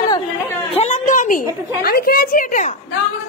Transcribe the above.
খেলাম তো আমি খেয়েছি এটা।